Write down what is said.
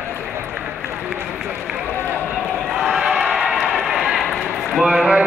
Mời hai.